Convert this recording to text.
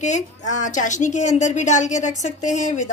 के चाशनी के अंदर भी डाल के रख सकते हैं।